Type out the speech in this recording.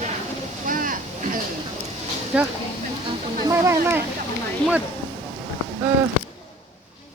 ว่า เดี๋ยว ไม่ มืด เออ